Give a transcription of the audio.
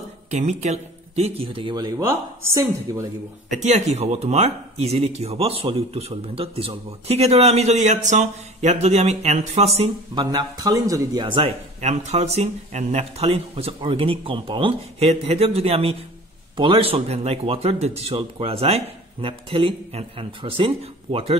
Chemical কি হৈ থাকিব লাগিব? ছেম থাকিব লাগিব। এতিয়া কি হ'ব তোমাৰ? ইজিলি কি হ'ব? চলিউটটো চলভেণ্টত ডিজলভ হ'ব। ঠিক সেইদৰে আমি যদি ইয়াত চাওঁ, ইয়াত যদি আমি এন্থ্ৰাচিন বা নেপথালিন যদি দিয়া যায়, এন্থ্ৰাচিন এণ্ড নেপথালিন হৈছে অৰ্গেনিক কম্পাউণ্ড, সেইটোক যদি আমি polar solvent like ৱাটাৰত dissolve কৰা যায়, নেপথেলিন এণ্ড এন্থ্ৰাচিন ৱাটাৰ।